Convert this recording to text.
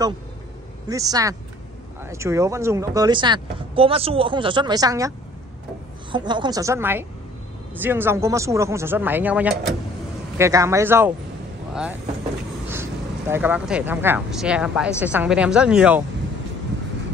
Công Nissan. Đấy, chủ yếu vẫn dùng động cơ Nissan. Komatsu họ không sản xuất máy xăng nhá. Không, họ không sản xuất máy. Riêng dòng Komatsu nó không sản xuất máy nha các bác nhá. Kể cả máy dầu. Đấy. Đây các bác có thể tham khảo xe bãi xe xăng bên em rất nhiều.